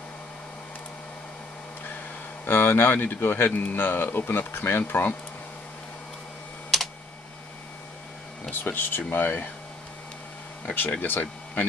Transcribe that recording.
Now I need to go ahead and open up command prompt. I switch to my, actually I guess I